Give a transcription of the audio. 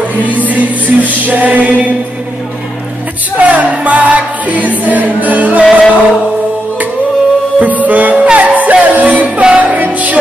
Easy to shame. I turn my keys in the low. Prefer.